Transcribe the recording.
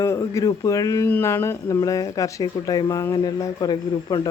ഗ്രൂപ്പുകളിൽ നിന്നാണ് നമ്മളെ കാർഷിക കൂട്ടായ്മ അങ്ങനെയുള്ള കുറേ ഗ്രൂപ്പുണ്ട്.